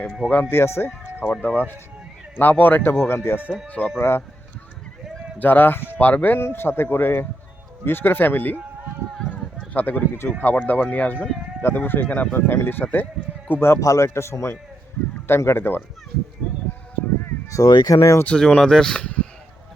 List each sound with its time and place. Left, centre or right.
0.5 s speech: left
1.2 s a man's voice: left
3.7 s speech: left
3.9 s a man's voice: left
5.4 s a man's voice: left
9.7 s a man's voice: left
13.7 s a man's voice: left
17.6 s speech: left
18.3 s speech: centre
19.0 s a sound: centre